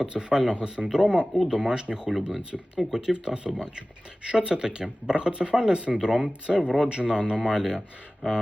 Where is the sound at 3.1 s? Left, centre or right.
Right.